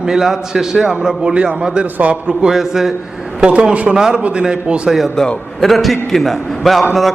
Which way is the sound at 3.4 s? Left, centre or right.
Centre.